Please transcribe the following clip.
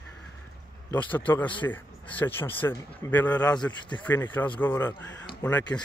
Dosta toga si, sećam se, bilo je različitih finih razgovora u nekim